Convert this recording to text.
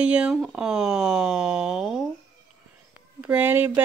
Oh, Granny.